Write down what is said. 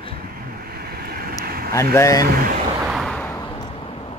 And then